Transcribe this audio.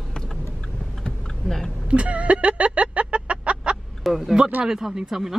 No. What the hell is happening? Tell me now.